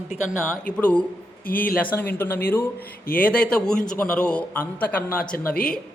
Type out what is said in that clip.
కన్నా ఇప్పుడు ఈ లెసన్ వింటున్న మీరు ఏదైతే ఊహించుకున్నారో అంతకన్నా చిన్నవి.